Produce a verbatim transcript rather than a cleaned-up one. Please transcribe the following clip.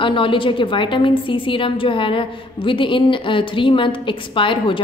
Knowledge है कि vitamin C serum जो है ना within three month expire हो जाता।